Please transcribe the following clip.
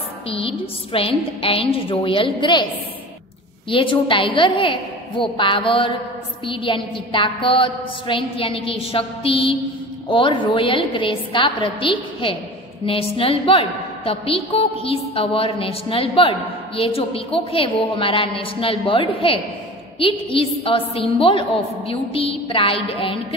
Speed, strength and royal grace. ये जो tiger है वो पावर, स्पीड यानी कि ताकत, स्ट्रेंथ यानी कि शक्ति और रॉयल ग्रेस का प्रतीक है। National bird. The peacock is our national bird. ये जो पीकॉक है वो हमारा नेशनल बर्ड है। It is a symbol of beauty, pride and